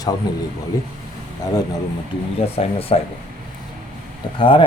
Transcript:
624ပေါ့လေ။ဒါတော့ကျွန်တော်တို့မတူညီတဲ့ size နှစ် size ပေါ့။တခါတည်း။